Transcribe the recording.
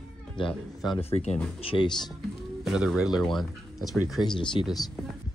That found a freaking chase, another Riddler one. That's pretty crazy to see this.